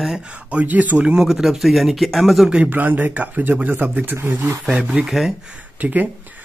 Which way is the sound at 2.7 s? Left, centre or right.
Right.